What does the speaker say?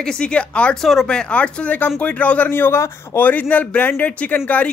किसी के 800 रुपए, 800 से कम कोई ट्राउजर नहीं होगा। Original branded chikankari.